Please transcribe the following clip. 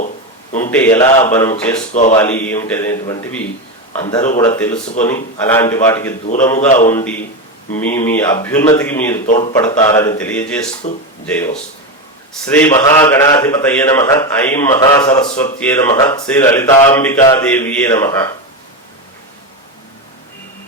ఉంటే ఎలా మనం చేసుకోవాలి ఏమిటి అనేటువంటివి అందరూ కూడా తెలుసుకొని అలాంటి వాటికి దూరముగా ఉండి మీ మీ అభ్యున్నతికి మీరు తోడ్పడతారని తెలియజేస్తూ జయోస్తు. శ్రీ మహాగణాధిపతయే నమః. ఐం మహాసరస్వత్యే నమః. శ్రీ లలితాంబికాదేవ్యే నమః.